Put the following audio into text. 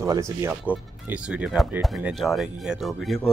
हवाले से भी आपको इस वीडियो में अपडेट मिलने जा रही है। तो वीडियो को।